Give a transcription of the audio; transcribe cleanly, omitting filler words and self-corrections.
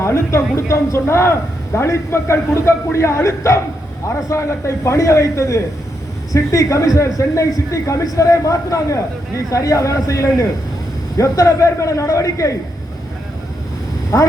அழுத்தம் கொடுத்தோம் சொன்னா தலித் மக்கள் கொடுக்கக்கூடிய அழுத்தம் அரசாங்கத்தை பணிய வைத்தது. City commissioner, Chennai city கமிஷனரே மாத்துனாங்க, நீ சரியா வேலை செய்யலன்னு. எத்தனை பேர் மேல நடவடிக்கை.